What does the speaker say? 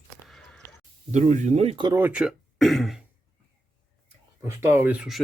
Друзі, ну і коротше, поставив я сушити.